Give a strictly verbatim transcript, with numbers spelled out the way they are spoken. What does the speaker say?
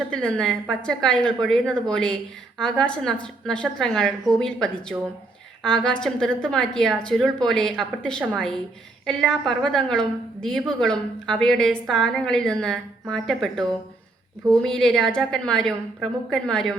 നിന്ന് പച്ചക്കായ്കൾ പൊഴിയുന്നതുപോലെ ആകാശ നക്ഷത്രങ്ങൾ ഭൂമിയിൽ പതിച്ചു. ആകാശം തെറുത്തുമാറ്റിയ ചുരുൾ പോലെ അപ്രത്യക്ഷമായി. എല്ലാ പർവ്വതങ്ങളും ദ്വീപുകളും അവയുടെ സ്ഥാനങ്ങളിൽ നിന്ന് മാറ്റപ്പെട്ടു. ഭൂമിയിലെ രാജാക്കന്മാരും പ്രമുഖന്മാരും.